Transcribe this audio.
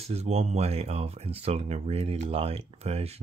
This is one way of installing a really light version.